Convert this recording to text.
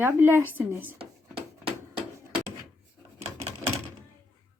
Bilərsiniz.